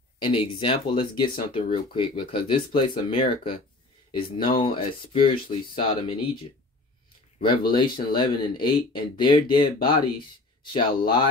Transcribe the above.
An example, let's get something real quick, because this place, America, is known as spiritually Sodom and Egypt. Revelation 11:8, and their dead bodies shall lie